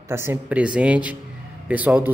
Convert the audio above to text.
Tá sempre presente. Pessoal do